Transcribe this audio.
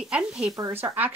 The end papers are actually